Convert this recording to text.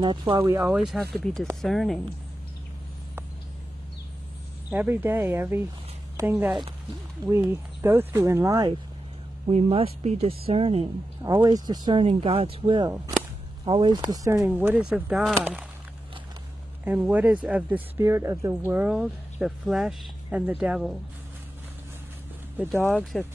That's why we always have to be discerning. Every day, everything that we go through in life, we must be discerning, always discerning God's will, always discerning what is of God and what is of the spirit of the world, the flesh, and the devil. The dogs have